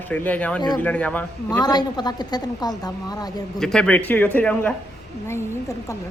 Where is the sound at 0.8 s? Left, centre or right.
Centre.